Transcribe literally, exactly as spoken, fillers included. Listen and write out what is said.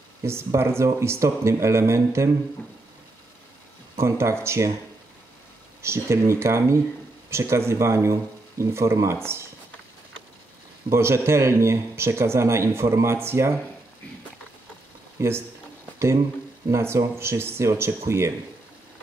Jest bardzo istotnym elementem w kontakcie z czytelnikami, w przekazywaniu informacji. Bo rzetelnie przekazana informacja jest tym, na co wszyscy oczekujemy.